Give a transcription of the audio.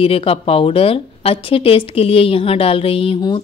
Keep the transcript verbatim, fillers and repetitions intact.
जीरे का पाउडर। अच्छे टेस्ट के लिए यहाँ डाल रही हूँ।